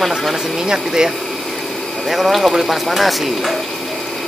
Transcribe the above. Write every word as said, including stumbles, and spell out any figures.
Panas-panasin minyak gitu ya. Katanya kan orang nggak boleh panas-panasin.